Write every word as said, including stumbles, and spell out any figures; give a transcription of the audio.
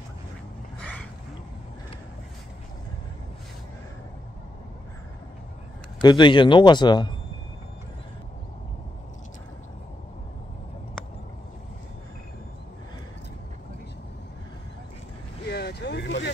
그래도 이제 녹아서.